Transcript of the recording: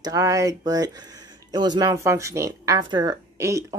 Died, but it was malfunctioning. After 8